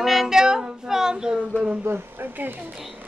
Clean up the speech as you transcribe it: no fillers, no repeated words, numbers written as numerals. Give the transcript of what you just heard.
Nando, film. I'm done. Okay.